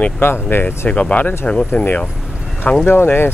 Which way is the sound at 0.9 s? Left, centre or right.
Left.